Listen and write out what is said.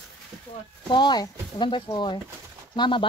4. 4. November 4. Mama ba?